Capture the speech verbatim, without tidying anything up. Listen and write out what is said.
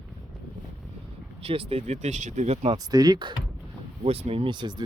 Чистий дві тисячі дев'ятнадцятий рік, восьмий місяць.